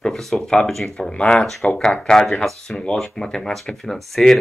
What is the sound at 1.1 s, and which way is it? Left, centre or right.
Speech, centre.